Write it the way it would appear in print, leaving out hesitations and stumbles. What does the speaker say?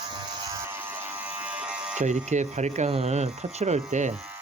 자, 이렇게 바리깡을 터치를 할 때